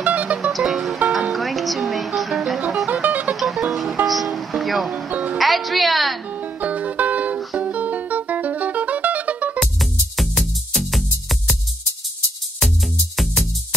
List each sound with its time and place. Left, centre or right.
0.0 s music: right
0.5 s music: centre
2.9 s music: right
3.3 s music: centre
5.1 s music: right
5.4 s music: centre
6.4 s music: right
9.6 s music: centre
12.5 s music: centre